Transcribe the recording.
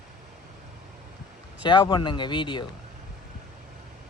Share பண்ணுங்க video.